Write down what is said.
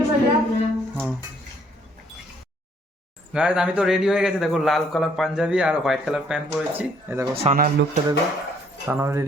হ্যাঁ গাইজ, আমি তো রেডি হয়ে গেছি। দেখো, লাল কালার পাঞ্জাবি আর white colour pant পরেছি। এই দেখো সানার লুকটা দেখো, সানার।